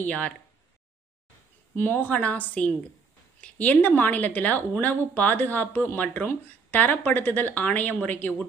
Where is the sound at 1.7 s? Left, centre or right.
Left.